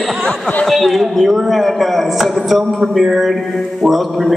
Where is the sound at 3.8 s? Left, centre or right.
Centre.